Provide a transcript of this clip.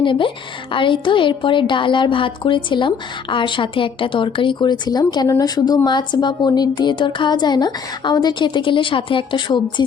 নেবে। আর এই তো এরপরে ডাল আর ভাত করেছিলাম, আর সাথে একটা তরকারি করেছিলাম, কেননা শুধু মাছ বা পনির দিয়ে তো আর খাওয়া যায় না, আমাদের খেতে গেলে সাথে একটা সবজি।